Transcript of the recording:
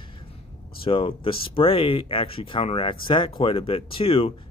So the spray actually counteracts that quite a bit too.